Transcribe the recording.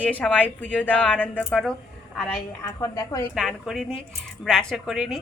সবাই পুজো দাও, আনন্দ করো। আর এখন দেখো এই স্নান করিনি, ব্রাশও করিনি।